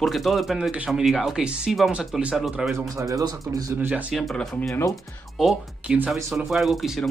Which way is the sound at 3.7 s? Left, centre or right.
Centre.